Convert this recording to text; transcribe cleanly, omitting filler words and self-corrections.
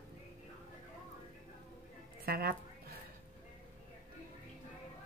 Sarap.